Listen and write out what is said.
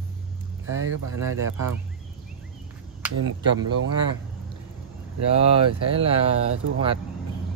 Đây các bạn ơi, đẹp không? Nguyên một chùm luôn ha. Rồi, thế là thu hoạch.